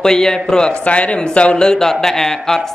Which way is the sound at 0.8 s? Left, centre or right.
Left.